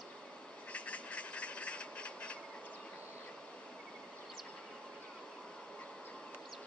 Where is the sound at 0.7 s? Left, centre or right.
Left.